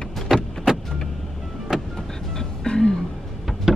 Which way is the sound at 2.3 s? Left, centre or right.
Centre.